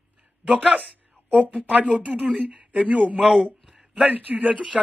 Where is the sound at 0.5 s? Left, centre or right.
Right.